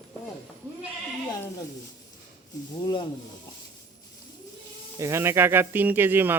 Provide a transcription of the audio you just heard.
এখানে কাকা 3 কেজি মাছ।